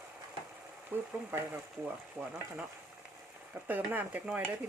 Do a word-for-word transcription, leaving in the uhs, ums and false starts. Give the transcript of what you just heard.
ปึ๊บลงไปก็คั่วคั่วเนาะค่ะเนาะ ก็เติมน้ำจักหน่อยเด้อพี่